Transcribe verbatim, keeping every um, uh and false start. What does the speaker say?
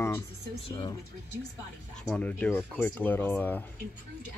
So just wanted to do a quick little uh,